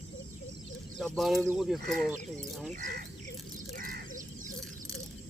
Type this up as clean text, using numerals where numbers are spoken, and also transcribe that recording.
డబ్బాలు కూడా తీసుకోబోతాయి.